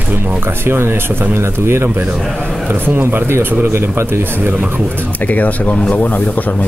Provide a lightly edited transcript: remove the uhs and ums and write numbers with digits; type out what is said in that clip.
Tuvimos ocasiones, ellos también la tuvieron, pero fue un buen partido. Yo creo que el empate hubiese sido lo más justo. Hay que quedarse con lo bueno, ha habido cosas muy